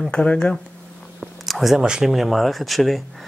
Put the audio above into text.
כרגע, וזה משלים לי המערכת שלי.